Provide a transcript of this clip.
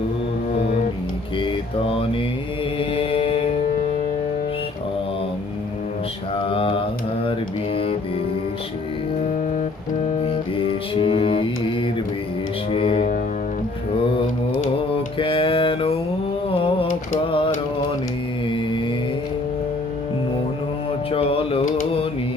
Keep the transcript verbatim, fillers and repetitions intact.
নিকেতনে, সংসার বিদেশে বিদেশির বেশে ভ্রম কেন কারণে, মন চল।